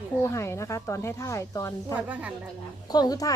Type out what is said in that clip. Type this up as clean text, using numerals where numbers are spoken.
คู่ให้นะคะ ตอนท้ายๆตอน งวดว่าหันนั่น โค้งสุดท้าย